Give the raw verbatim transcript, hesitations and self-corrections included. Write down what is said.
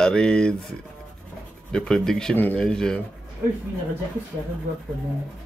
Reetsi. The prediction nga. O e fina re ja ke se re bua problem.